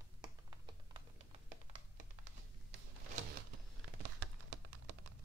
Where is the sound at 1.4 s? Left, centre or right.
Right.